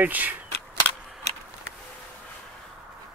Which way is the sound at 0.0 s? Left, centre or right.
Right.